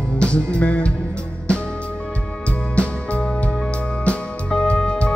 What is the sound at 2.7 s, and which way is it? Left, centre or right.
Music, centre.